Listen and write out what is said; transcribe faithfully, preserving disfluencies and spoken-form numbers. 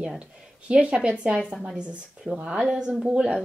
Hier, ich habe jetzt ja, ich sag mal, dieses florale Symbol, also